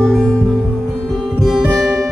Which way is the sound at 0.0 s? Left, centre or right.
Centre.